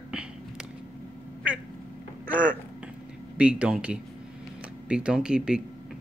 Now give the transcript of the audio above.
Big donkey. Big donkey, big.